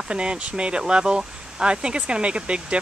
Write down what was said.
An inch, made it level. I think it's going to make a big difference.